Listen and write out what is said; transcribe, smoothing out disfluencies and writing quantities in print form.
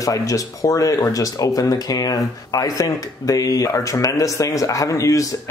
If I just poured it or just opened the can. I think they are tremendous things. I haven't used